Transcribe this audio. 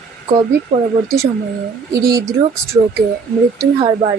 Covid পরবর্তী সময়ে হৃদরোগ, স্ট্রোকে মৃত্যুর হার বাড়ছে।